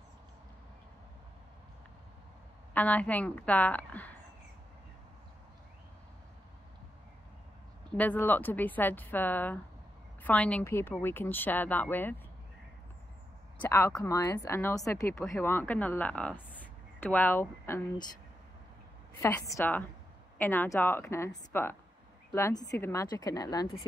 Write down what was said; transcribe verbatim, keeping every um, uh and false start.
And I think that there's a lot to be said for finding people we can share that with, to alchemize, and also people who aren't gonna let us dwell and fester in our darkness, but learn to see the magic in it, learn to see